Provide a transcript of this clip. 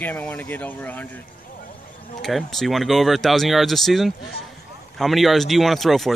Game I want to get over 100. Okay, so you want to go over 1,000 yards this season? How many yards do you want to throw for?